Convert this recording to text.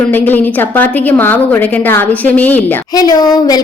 ഉണ്ടെങ്കിൽ ഇനി ചപ്പാത്തിക്ക് മാവ് കുഴക്കേണ്ട ആവശ്യമേ ഇല്ല. ഹലോ,